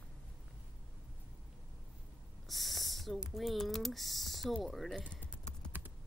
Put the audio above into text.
Swing sword.